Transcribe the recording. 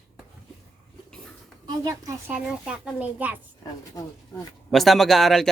Ayok ka sana sa kamigas. Basta mag-aaral ka.